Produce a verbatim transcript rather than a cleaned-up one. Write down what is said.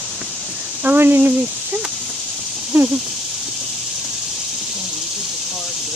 I wanted to make.